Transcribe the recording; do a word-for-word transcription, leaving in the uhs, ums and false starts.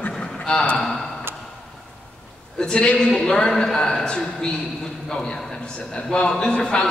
Um, today we will learn uh, to we, oh yeah, I just said that. Well, Luther found